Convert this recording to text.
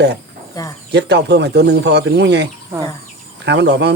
จ้ะ 79 เพิ่มให้ตัวหนึ่งเพราะว่าเป็นงูใหญ่ จ้ะ หามันออกมา